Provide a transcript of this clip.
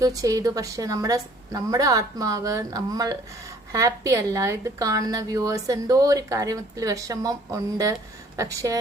ചെയ്തു, പക്ഷെ നമ്മുടെ ആത്മാവ് നമ്മൾ ഹാപ്പി അല്ല. ഇത് കാണുന്ന വ്യൂവേഴ്സ് എന്തോ ഒരു കാര്യത്തിൽ വിഷമം ഉണ്ട്. പക്ഷേ.